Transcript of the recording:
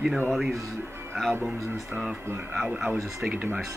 You know, all these albums and stuff, but I was just sticking to my